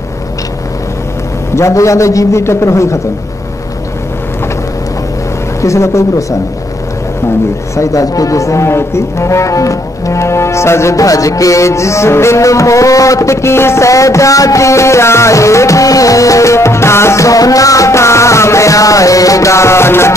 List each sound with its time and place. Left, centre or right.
1.5 s speech: left
5.6 s speech: left
7.7 s speech: left